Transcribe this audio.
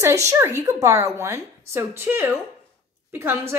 Says, sure, you could borrow one. So 2 becomes